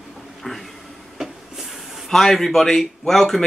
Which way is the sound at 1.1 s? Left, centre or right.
Centre.